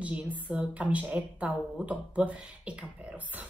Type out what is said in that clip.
Jeans, camicetta o top e camperos.